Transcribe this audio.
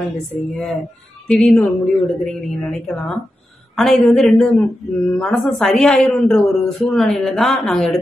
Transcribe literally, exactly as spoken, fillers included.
பேசுகிறீங்க, திடீர்னு ஒரு முடிவு எடுக்கிறீங்க நீங்கள் நினைக்கலாம். ஆனால் இது வந்து ரெண்டு மனசும் சரியாயிருன்ற ஒரு சூழ்நிலையில தான் நாங்கள் எடுத்தோம்.